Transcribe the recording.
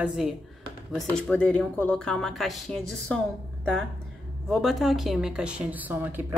Fazer? Vocês poderiam colocar uma caixinha de som, tá? Vou botar aqui a minha caixinha de som aqui pra